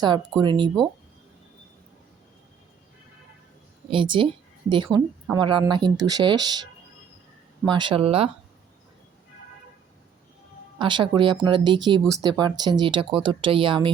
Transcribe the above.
Serve করে নিব। এই যে দেখুন, আমার রান্না কিন্তু শেষ, মাশাল্লাহ। আশা করি আপনারা দেখেই বুঝতে পারছেন যে এটা কতটা ইয়ামি।